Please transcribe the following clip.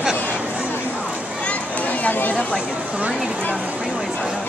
I gotta get up like at 3 to get on the freeway so I don't.